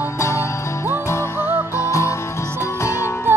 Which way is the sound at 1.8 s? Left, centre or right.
Left.